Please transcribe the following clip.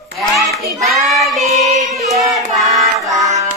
Happy birthday dear Baba.